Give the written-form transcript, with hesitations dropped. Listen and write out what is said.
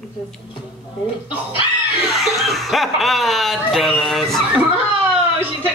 Dumbass. Oh, she took.